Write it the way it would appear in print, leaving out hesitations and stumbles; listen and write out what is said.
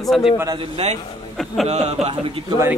सञ्जीव पराजुली दाई र अब आफ्नो गीतको बारे।